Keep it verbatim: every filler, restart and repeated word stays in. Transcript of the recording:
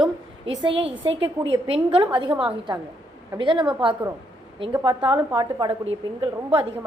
இசையை இசைக்கக்கூடிய பெண்களும் அதிகமாகிட்டாங்க. அப்படிதான் நம்ம பார்க்குறோம். எங்கே பார்த்தாலும் பாட்டு பாடக்கூடிய பெண்கள் ரொம்ப அதிகமாக.